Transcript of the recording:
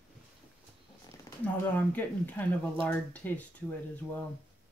Although I'm getting kind of a lard taste to it as well.